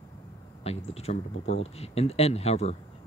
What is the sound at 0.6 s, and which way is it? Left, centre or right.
Speech, left.